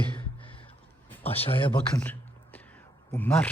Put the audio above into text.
Aşağıya bakın. Bunlar.